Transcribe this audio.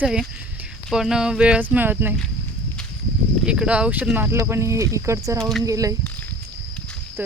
आहे, पण वेळच मिळत नाही. इकडं औषध मारलं पण हे इकडचं राहून गेलं आहे. तर.